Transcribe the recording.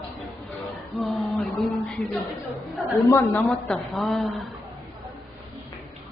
와, 265만 남았다. 아.